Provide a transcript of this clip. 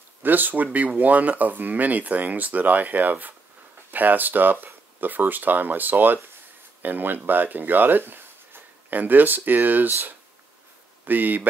This would be one of many things that I have passed up the first time I saw it and went back and got it. And this is the